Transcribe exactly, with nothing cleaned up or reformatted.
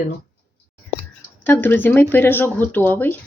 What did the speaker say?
Так, друзі, мій пиріжок готовий.